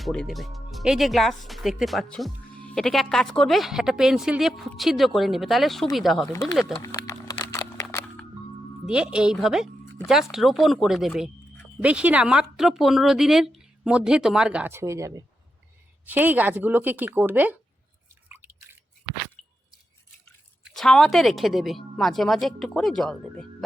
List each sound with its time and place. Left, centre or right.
0.0 s speech: centre
6.8 s a sound: centre
8.9 s speech: centre
18.1 s drip: centre
19.4 s a sound: centre
20.7 s speech: centre